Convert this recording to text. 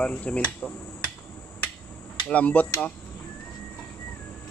Semento. Malambot, no?